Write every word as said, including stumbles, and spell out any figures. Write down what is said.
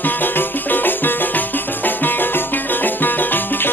(no speech)